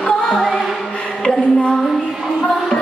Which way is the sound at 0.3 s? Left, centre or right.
Centre.